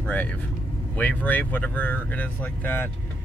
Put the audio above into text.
Rave. Wave Rave, whatever it is like that.